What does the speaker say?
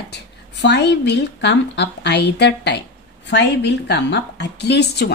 5 will come up either time. 5 will come up at least.